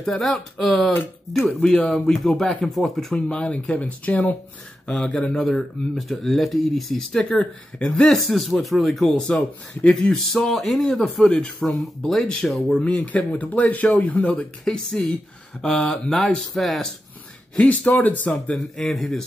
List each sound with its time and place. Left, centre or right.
0.0 s speech: centre
3.3 s speech: centre
7.9 s speech: centre
12.8 s speech: left
14.6 s speech: centre
17.6 s speech: left
18.5 s speech: centre